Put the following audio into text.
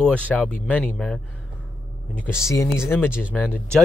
Lord shall be many, man. And you can see in these images, man, the